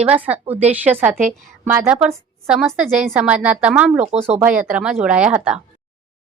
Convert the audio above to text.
એવા ઉદ્દેશ્ય સાથે માધાપર સમસ્ત જૈન સમાજના તમામ લોકો શોભાયાત્રામાં જોડાયા હતા.